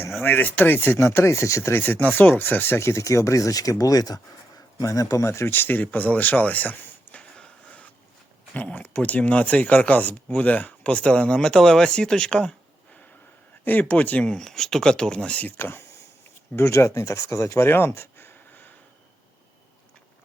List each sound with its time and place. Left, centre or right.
0.2 s speech: left
1.7 s speech: left
2.7 s speech: left
4.9 s speech: left
5.5 s speech: left
7.2 s a sound: centre
8.5 s speech: left
11.3 s speech: centre
13.7 s speech: left
14.3 s speech: centre
15.5 s speech: left
16.6 s speech: left